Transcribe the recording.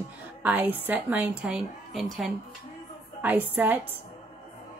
I set my intent. I set.